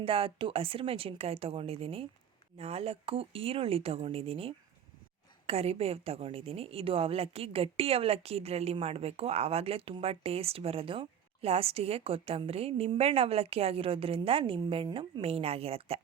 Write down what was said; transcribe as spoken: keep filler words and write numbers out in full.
ಹತ್ತು ಹಸಿರು ಮೆಣಸಿನ್ಕಾಯಿ ತೊಗೊಂಡಿದ್ದೀನಿ, ನಾಲ್ಕು ಈರುಳ್ಳಿ ತೊಗೊಂಡಿದ್ದೀನಿ, ಕರಿಬೇವು ತೊಗೊಂಡಿದ್ದೀನಿ. ಇದು ಅವಲಕ್ಕಿ, ಗಟ್ಟಿ ಅವಲಕ್ಕಿ ಇದರಲ್ಲಿ ಮಾಡಬೇಕು, ಆವಾಗಲೇ ತುಂಬ ಟೇಸ್ಟ್ ಬರೋದು. ಲಾಸ್ಟಿಗೆ ಕೊತ್ತಂಬರಿ. ನಿಂಬೆಹಣ್ಣು ಅವಲಕ್ಕಿ ಆಗಿರೋದ್ರಿಂದ ನಿಂಬೆಹಣ್ಣು ಮೇಯ್ನ್ ಆಗಿರುತ್ತೆ.